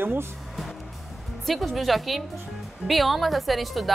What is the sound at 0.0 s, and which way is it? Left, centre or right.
Speech, right.